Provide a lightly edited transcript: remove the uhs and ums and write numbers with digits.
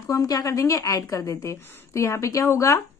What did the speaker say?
को हम क्या कर देंगे, ऐड कर देते। तो यहाँ पे क्या होगा?